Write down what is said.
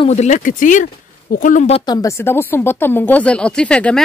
موديلات كتير وكله مبطن، بس ده بصوا مبطن من جوه زي القطيفه يا جماعة.